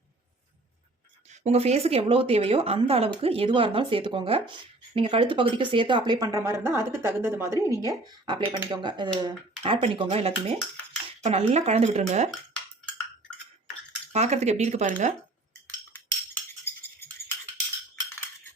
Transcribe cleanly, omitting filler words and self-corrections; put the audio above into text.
உங்கள் ஃபேஸுக்கு எவ்வளோ தேவையோ அந்த அளவுக்கு எதுவாக இருந்தாலும் சேர்த்துக்கோங்க. நீங்கள் கழுத்து பகுதிக்கு சேர்த்து அப்ளை பண்ணுற மாதிரி இருந்தால் அதுக்கு தகுந்தது மாதிரி நீங்கள் அப்ளை பண்ணிக்கோங்க, அது ஆட் பண்ணிக்கோங்க எல்லாத்தையுமே. இப்போ நல்லா கலந்து விட்டுருங்க. பார்க்குறதுக்கு எப்படி இருக்குது பாருங்கள்.